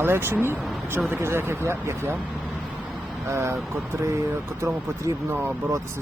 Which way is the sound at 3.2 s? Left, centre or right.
Right.